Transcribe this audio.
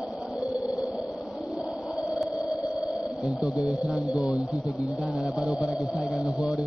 El toque de Franco, insiste Quintana, la paró para que salgan los jugadores.